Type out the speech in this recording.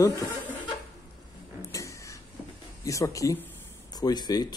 Isso aqui foi feito.